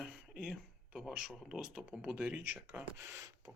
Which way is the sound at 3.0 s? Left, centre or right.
Right.